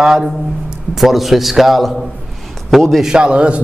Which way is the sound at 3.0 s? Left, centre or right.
Centre.